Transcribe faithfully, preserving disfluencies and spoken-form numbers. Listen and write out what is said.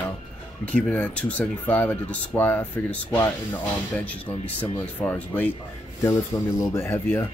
We're keeping it at two seventy-five. I did the squat. I figured the squat and the arm bench is gonna be similar as far as weight. Deadlift's gonna be a little bit heavier.